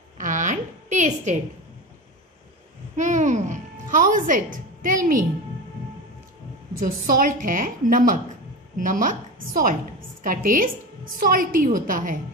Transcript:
And taste it. How is it? Tell me. जो salt है, नमक, नमक salt, इसका टेस्ट सॉल्टी होता है।